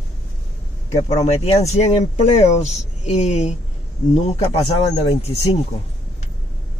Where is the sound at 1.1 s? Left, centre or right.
Left.